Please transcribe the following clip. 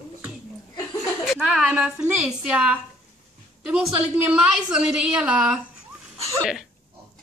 Nej, men Felicia. Du måste ha lite mer majsen i det hela.